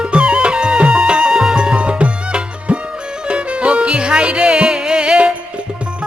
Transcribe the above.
ও কি হাই রে।